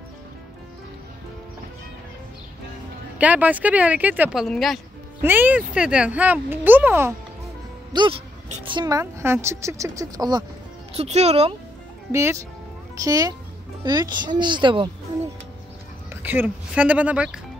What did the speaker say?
Gel başka bir hareket yapalım gel. Neyi istedin? Ha bu mu? Dur. Tutayım ben. Ha çık çık çık çık. Allah. Tutuyorum. 1, 2, 3. İşte bu. Bakıyorum. Sen de bana bak.